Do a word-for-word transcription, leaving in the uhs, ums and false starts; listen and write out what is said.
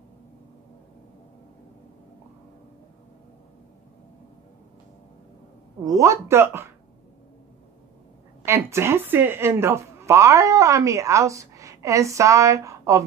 What the? And dancing in the fire? I mean, out inside of